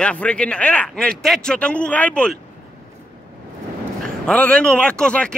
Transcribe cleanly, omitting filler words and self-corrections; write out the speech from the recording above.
La freaking. Mira, en el techo tengo un árbol. Ahora tengo más cosas que.